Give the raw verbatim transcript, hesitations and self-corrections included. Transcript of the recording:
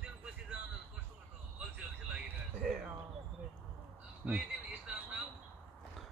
ए अँ। दुई दिन स्नान।